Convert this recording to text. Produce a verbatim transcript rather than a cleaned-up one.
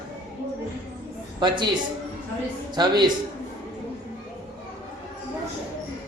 પચીસ, છવ્વીસ.